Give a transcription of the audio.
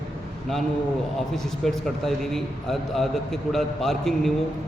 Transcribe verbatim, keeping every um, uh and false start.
ನಾನು office space ಕಟ್ತಾ ಇದ್ದೀವಿ. ಅದು ಅದಕ್ಕೆ ಕೂಡ ಪಾರ್ಕಿಂಗ್ ನೀವು.